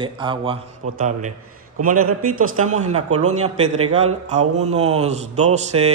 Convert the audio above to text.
De agua potable. Como les repito, estamos en la colonia Pedregal, a unos 12